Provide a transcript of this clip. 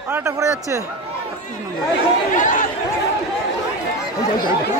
আর একটা পড়ে যাচ্ছে।